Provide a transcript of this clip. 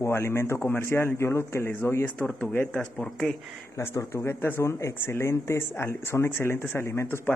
O alimento comercial. Yo lo que les doy es tortuguetas. ¿Por qué? Las tortuguetas son excelentes alimentos para